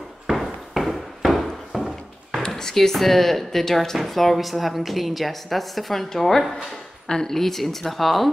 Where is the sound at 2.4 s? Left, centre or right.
Centre.